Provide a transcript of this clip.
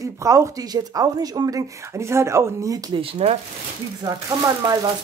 Die brauchte ich jetzt auch nicht unbedingt. Aber die ist halt auch niedlich, ne? Wie gesagt, kann man mal was